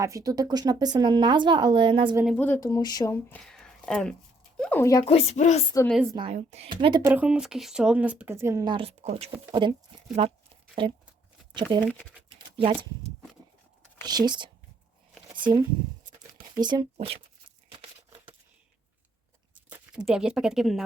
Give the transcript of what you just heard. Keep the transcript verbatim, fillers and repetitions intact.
І тут також написана назва, але назви не буде, тому що е, ну, якось просто не знаю. Давайте порахуємо, скільки всього в нас пакетів на розпаковочку. Один, два, три, чотири, п'ять, шість, сім, вісім, ой. Дев'ять пакетиків на.